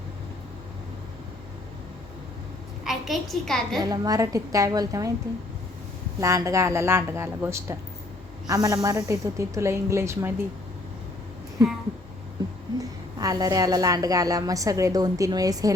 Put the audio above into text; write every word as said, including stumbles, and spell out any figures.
ऐकायची का ग? याला मराठीत काय बोलते माहिती? लांडगा आला, लांडगा आला. गोष्ट आम्हाला मराठीत होती, तुला इंग्लिशमध्ये. हा. आला रे आला लांडगा आला. मग सगळे दोन तीन वेळेस हे.